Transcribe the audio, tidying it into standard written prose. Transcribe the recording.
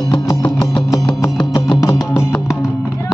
(no speech)